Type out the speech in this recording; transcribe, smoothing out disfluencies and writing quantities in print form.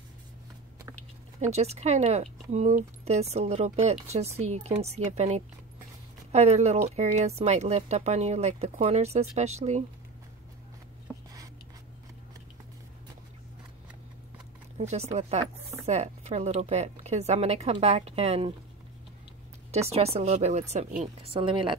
And just kind of move this a little bit just so you can see if any other little areas might lift up on you, like the corners especially. And just let that set for a little bit because I'm going to come back and distress a little bit with some ink. So let me let